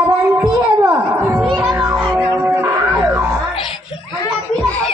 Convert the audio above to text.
ବାନ୍ତି ହେବ।